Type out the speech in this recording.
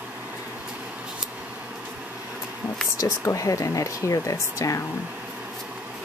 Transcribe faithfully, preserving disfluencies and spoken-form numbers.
Let's just go ahead and adhere this down.